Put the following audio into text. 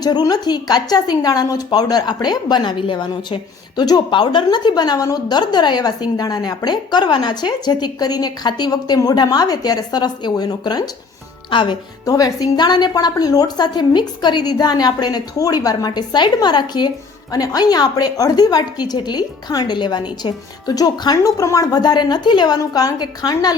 જરૂર નથી, કાચા સિંગદાણાનો જ પાવડર આપણે બનાવી લેવાનો છે. તો જો પાવડર નથી બનાવવાનો, દરદરા એવા સિંગદાણાને આપણે કરવાના છે, જેથી કરીને ખાતી વખતે મોઢામાં આવે ત્યારે સરસ એવો એનો ક્રંચ આવે. તો હવે સિંગદાણાને પણ આપણે લોટ સાથે મિક્સ કરી દીધા અને આપણે એને થોડી વાર માટે સાઈડમાં રાખીએ. અને અહીંયા આપણે અડધી વાટકી જેટલી ખાંડ લેવાની છે. તો જો ખાંડનું પ્રમાણ વધારે નથી લેવાનું, કારણ કે ખાંડના